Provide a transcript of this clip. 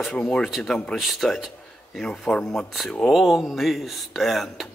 Вы можете там прочитать информационный стенд.